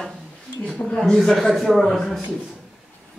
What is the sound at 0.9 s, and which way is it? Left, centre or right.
A man's voice, centre.